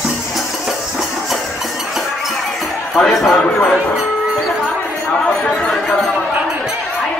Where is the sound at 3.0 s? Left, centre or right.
Left.